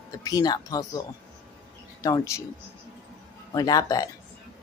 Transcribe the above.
The peanut puzzle, don't you? What happened?